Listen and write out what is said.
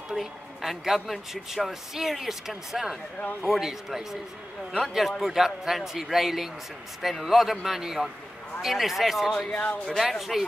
And government should show a serious concern for these places, not just put up fancy railings and spend a lot of money on necessities, but actually